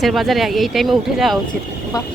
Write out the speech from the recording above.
বাজারে এই টাইমে উঠে যাওয়া উচিত। বাহ।